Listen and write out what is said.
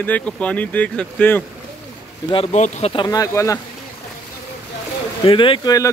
देखो पानी देख सकते हो इधर बहुत खतरनाक वाला। ये देखो ये लोग।